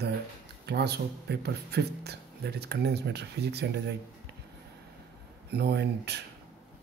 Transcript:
The class of paper 5th, that is condensed matter physics, and as I know and